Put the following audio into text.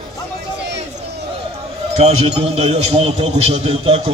Kaže Dunda, još malo pokušate tako.